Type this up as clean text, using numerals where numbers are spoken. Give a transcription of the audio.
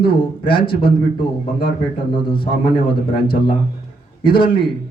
ಒಂದು ಬ್ರ್ಯಾಂಚ್ ಬಂದುಬಿಟ್ಟು ಬಂಗಾರಪೇಟೆ ಅನ್ನೋದು ಸಾಮಾನ್ಯವಾದ ಬ್ರ್ಯಾಂಚ್ ಅಲ್ಲ. ಇದರಲ್ಲಿ.